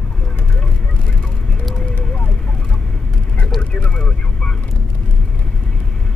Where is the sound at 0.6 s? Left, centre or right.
Left.